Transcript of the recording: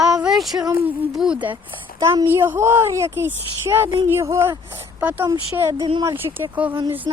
А вечором буде. Там Єгор, якийсь ще один Єгор, потім ще один мальчик, якого не знаю.